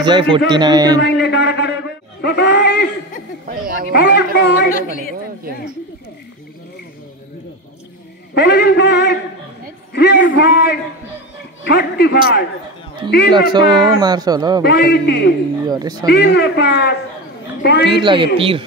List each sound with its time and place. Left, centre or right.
0.0 s speech: centre
1.0 s speech: left
3.4 s speech: right
3.9 s a woman's voice: left
8.4 s speech: left
13.5 s speech: centre
14.6 s speech: left
15.6 s speech: centre
16.1 s speech: left
17.9 s speech: right